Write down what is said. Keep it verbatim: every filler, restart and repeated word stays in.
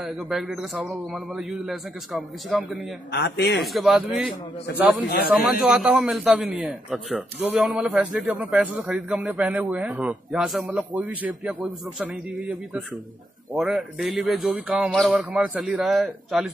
जो back date का सामान मतलब मतलब यूजलेस है, किस काम किसी काम के नहीं है। आते हैं। उसके बाद भी साबुन सामान जो आता है मिलता भी नहीं है। अच्छा। जो भी हमने मतलब फैसिलिटी अपने पैसों से खरीद के हमने पहने हुए हैं, यहाँ से मतलब कोई भी सेफ्टी या कोई भी सुरक्षा नहीं दी गई अभी तक। और डेली बेस जो भी काम हमारा वर्क हमारा चल ही रहा है, चालीस।